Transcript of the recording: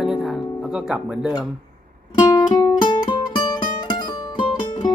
ไม่ทันแล้วก็กลับเหมือนเดิม